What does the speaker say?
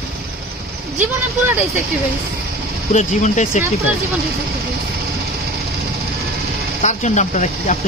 জীবনে পুরোটাই স্যাক্রিফাইস। পুরো জীবনটাই স্যাক্রিফাইস। পুরো জীবনটাই স্যাক্রিফাইস। তার জন্য আপনারা আপনি